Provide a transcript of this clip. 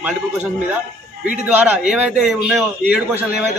Multiple questions మీద. వీటి ద్వారా ఏవైతే ఉన్నాయో ఈ 7 క్వశ్చన్లు ఏవైతే.